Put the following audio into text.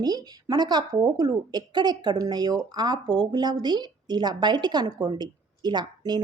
మనకు ఆ పోగులు ఎక్కడెక్కడున్నాయో ఆ పోగులది ఇలా బయటికి అనుకోండి. ఇలా నేను.